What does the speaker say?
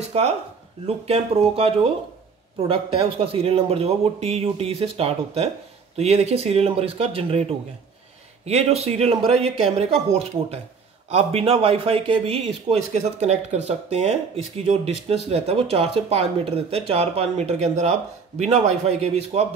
इसका लुककैम प्रो का जो प्रोडक्ट है उसका सीरियल नंबर जो है वो TUT से स्टार्ट होता है। तो ये देखिए सीरियल नंबर इसका जनरेट हो गया। ये जो सीरियल नंबर है ये कैमरे का हॉटस्पॉट है। आप बिना वाईफाई के भी इसको इसके साथ कनेक्ट कर सकते हैं। इसकी जो डिस्टेंस रहता है वो 4 से 5 मीटर रहता है। 4-5 मीटर के अंदर आप बिना वाईफाई के भी इसको आप